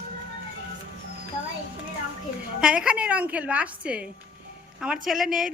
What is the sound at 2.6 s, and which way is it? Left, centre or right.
Speech, centre.